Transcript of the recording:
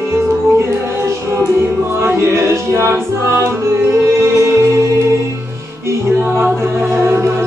Цілуєш, обіймаєш, як завжди. Я тебе.